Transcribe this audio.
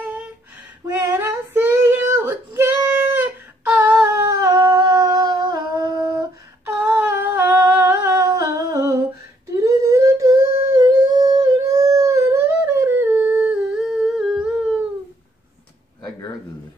When I see you again. Oh, oh. Do, do, do, do, do, do, do. That girl good.